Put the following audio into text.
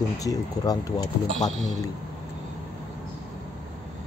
Kunci ukuran 24 mili.